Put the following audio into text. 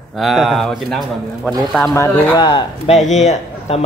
มากินน้ำก่อน วันนี้ตามมาดูว่าแบเยอะตาม